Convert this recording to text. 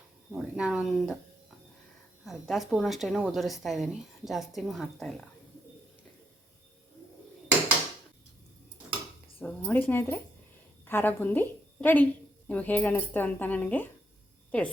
ನೋಡಿ, ನಾನೊಂದು ಅರ್ಧ ಸ್ಪೂನಷ್ಟೇನೋ ಉದುರಿಸ್ತಾ ಇದ್ದೀನಿ, ಜಾಸ್ತಿನೂ ಹಾಕ್ತಾಯಿಲ್ಲ. ಸೊ ನೋಡಿ ಸ್ನೇಹಿತರೆ, ಖಾರ ಬೂಂದಿ ರೆಡಿ. ನಿಮಗೆ ಹೇಗೆ ಅನ್ನಿಸ್ತು ಅಂತ ನನಗೆ ತಿಳಿಸಿ.